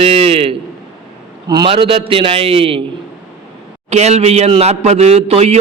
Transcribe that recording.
மருதத்திணை. கேள்வி எண் 40.